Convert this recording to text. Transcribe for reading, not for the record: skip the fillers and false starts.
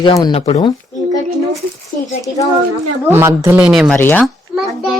ఉన్నప్పుడు చీకటిగా ఉన్నప్పుడు మగ్దలేనే మరియా.